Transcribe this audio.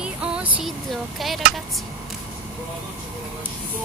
Oh, sì, ok ragazzi.